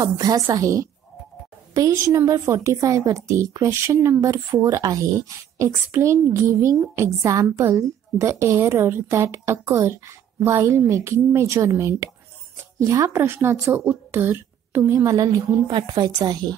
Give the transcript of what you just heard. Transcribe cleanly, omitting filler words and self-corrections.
अभ्यास आहे. Page number 45वरती question number 4 आहे. Explain giving example the error that occur while making measurement. ह्या प्रश्नाचं उत्तर तुम्ही मला लिहून पाठवायचं आहे.